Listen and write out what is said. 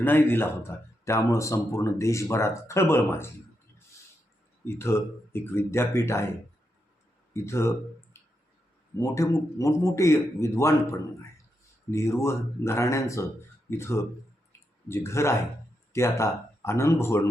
निर्णय दिला होता. त्यामुळं संपूर्ण देशभरात खळबळ माजली होती. इथं एक विद्यापीठ आहे. इथं मोठे मोठमोठे विद्वान पण आहेत. नेहरू घराण्यांचं इथं जे घर आहे ते आता आनंद भवन.